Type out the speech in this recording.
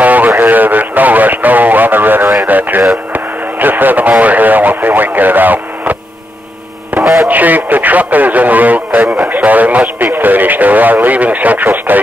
Over here. There's no rush, no on the red or any of that jazz. Just send them over here and we'll see if we can get it out. Chief, the truck is en route, so they must be finished. They are leaving Central Station.